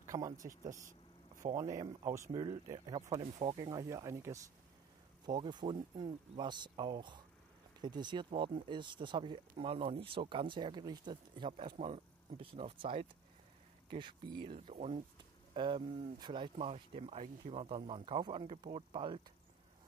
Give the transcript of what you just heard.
Kann man sich das vornehmen aus Müll. Ich habe von dem Vorgänger hier einiges vorgefunden, was auch kritisiert worden ist. Das habe ich mal noch nicht so ganz hergerichtet. Ich habe erstmal ein bisschen auf Zeit gespielt und vielleicht mache ich dem Eigentümer dann mal ein Kaufangebot bald.